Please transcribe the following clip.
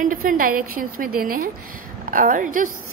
Different directions में देने हैं। और जो